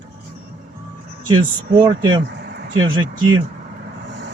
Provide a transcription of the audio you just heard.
Чи в спорті, чи в житті.